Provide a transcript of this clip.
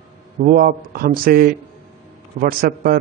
वो आप हमसे व्हाट्सएप पर।